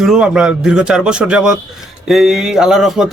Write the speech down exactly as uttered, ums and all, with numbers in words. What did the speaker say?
Showroom. আমরা দীর্ঘ চার বছর যাবৎ এই আল্লাহর রহমতে।